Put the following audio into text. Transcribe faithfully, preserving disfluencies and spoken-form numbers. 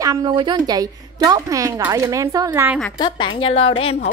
Âm luôn cô chú anh chị. Chốt hàng gọi giùm em số like hoặc kết bạn Zalo để em hỗ.